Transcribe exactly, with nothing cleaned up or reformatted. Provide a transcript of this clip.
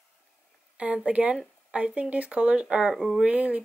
And again, I think these colors are really